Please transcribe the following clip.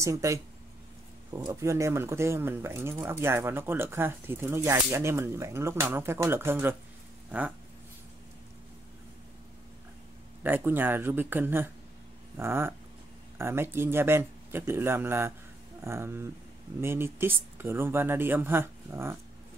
Cm. Phù hợp với anh em mình có thể mình vặn những con ốc dài và nó có lực ha, thì thường nó dài thì anh em mình vặn lúc nào nó phải có lực hơn rồi. Đó. Đây của nhà Rubicon ha. Đó. Made in Japan, chất liệu làm là Menitis Chrome Vanadium ha. Đó.